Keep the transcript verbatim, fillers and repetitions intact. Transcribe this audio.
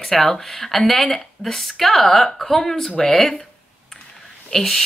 L. And then the skirt comes with a